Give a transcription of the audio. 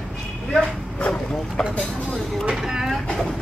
Tiếp.